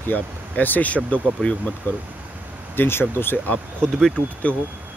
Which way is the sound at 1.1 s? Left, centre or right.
Left.